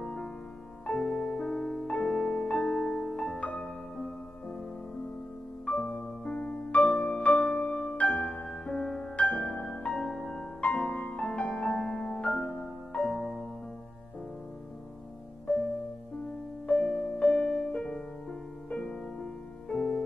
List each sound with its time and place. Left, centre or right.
0.0 s music: centre
5.7 s music: left
6.8 s music: centre
7.1 s music: left
16.6 s music: left